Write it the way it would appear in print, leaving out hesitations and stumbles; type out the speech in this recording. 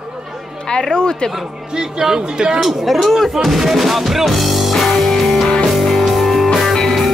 Rotebro. Rotebro? Ja, bro.